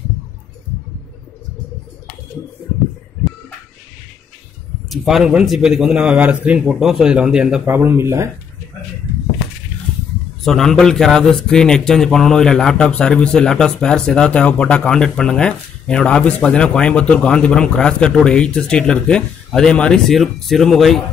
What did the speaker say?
பாருங்கள் ஃப்ரெண்ட்ஸ், இப்போ இதுக்கு வந்து நம்ம வேறு ஸ்க்ரீன் போட்டோம். ஸோ இதில் வந்து எந்த ப்ராப்ளமும் இல்லை. ஸோ நண்பர்களுக்கு யாராவது ஸ்க்ரீன் எக்ஸ்சேஞ்ச் பண்ணணும், இல்லை laptop service, laptop spares ஏதாவது தேவைப்பட்டால் கான்டாக்ட் பண்ணுங்கள். என்னோடய ஆஃபீஸ் பார்த்தீங்கன்னா Coimbatore Gandhipuram cross cut road 8th ஸ்ட்ரீட்டில் இருக்குது. அதே மாதிரி சிறுமுகை.